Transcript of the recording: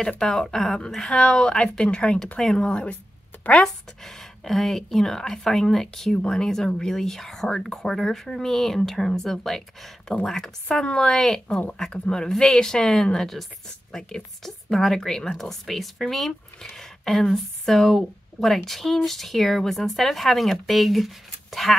About how I've been trying to plan while I was depressed. I find that Q1 is a really hard quarter for me in terms of like the lack of sunlight, the lack of motivation, just like it's just not a great mental space for me. And so what I changed here was instead of having a big task